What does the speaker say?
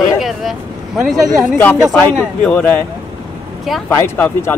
कर रहा है। मनीषा जी, हनी सिंह का सॉन्ग है। भी हो रहा है। क्या? फाइट काफी चालू।